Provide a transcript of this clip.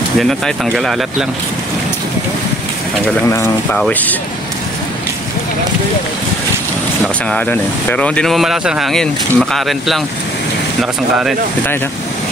Diyan na tayo, tanggal alat lang. Tanggal lang ng pawis. Lakas ang alon eh. Pero hindi naman malakas ang hangin. Makarent lang. Lakas ang current. Dito tayo.